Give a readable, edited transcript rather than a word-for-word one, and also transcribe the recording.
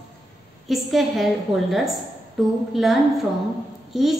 Stakeholders to learn from each.